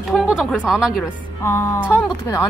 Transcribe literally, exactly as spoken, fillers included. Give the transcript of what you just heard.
톤 보정 그래서 안 하기로 했어. 아. 처음부터 그냥 안.